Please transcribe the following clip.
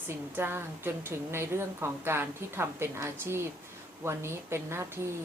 สินจ้างจนถึงในเรื่องของการที่ทำเป็นอาชีพ วันนี้เป็นหน้าที่